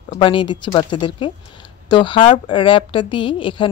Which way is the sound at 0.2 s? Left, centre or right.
Centre.